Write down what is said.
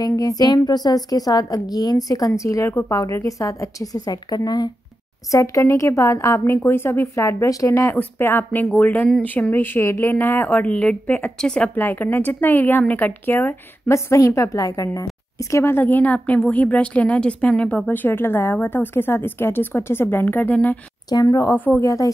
Same process के साथ again से कंसीलर को पाउडर के साथ अच्छे से सेट करना है। सेट करने के बाद आपने कोई सा भी फ्लैट ब्रश लेना है, उस पर आपने golden shimmery shade लेना है और लिड पे अच्छे से अप्लाई करना है। जितना एरिया हमने कट किया हुआ है बस वहीं पे अप्लाई करना है। इसके बाद अगेन आपने वही ब्रश लेना है जिस पे हमने पर्पल शेड लगाया हुआ था, उसके साथ इसके एजेस को अच्छे से ब्लेंड कर देना है। कैमरा ऑफ हो गया था।